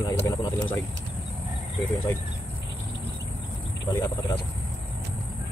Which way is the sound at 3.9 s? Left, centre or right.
Centre.